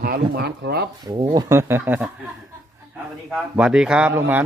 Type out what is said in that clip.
หาลุงหมานครับ โอ้ สวัสดีครับ สวัสดีครับลุงหมาน